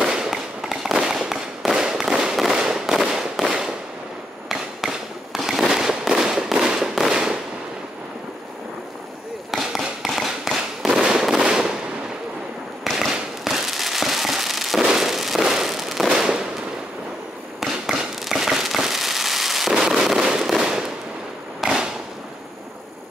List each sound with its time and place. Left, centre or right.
0.0 s fireworks: centre
9.5 s fireworks: centre
13.1 s fireworks: centre
17.6 s fireworks: centre
21.6 s firecracker: centre